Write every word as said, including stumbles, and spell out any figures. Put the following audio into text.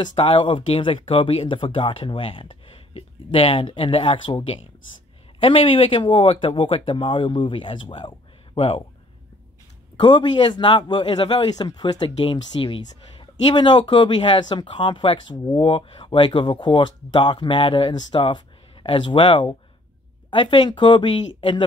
Style of games like Kirby and the Forgotten Land than in the actual games. And maybe make it more like the look like the Mario movie as well. Well, Kirby is not is a very simplistic game series. Even though Kirby has some complex lore, like of course Dark Matter and stuff as well, I think Kirby in the